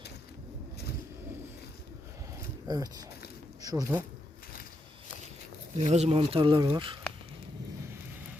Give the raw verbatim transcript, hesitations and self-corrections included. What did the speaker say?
Evet. Şurada beyaz mantarlar var.